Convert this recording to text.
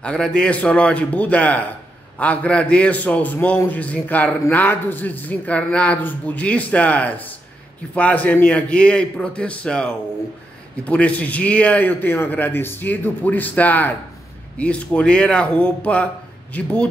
Agradeço ao Lord Buda, agradeço aos monges encarnados e desencarnados budistas que fazem a minha guia e proteção. E por esse dia eu tenho agradecido por estar e escolher a roupa de Buda.